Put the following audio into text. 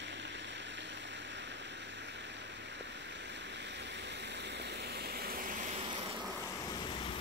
(no speech)